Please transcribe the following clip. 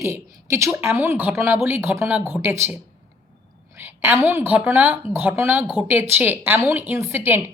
কিছু এমন ঘটনাবলী, ঘটনা ঘটেছে, এমন ঘটনা ঘটেছে, এমন ইনসিডেন্ট।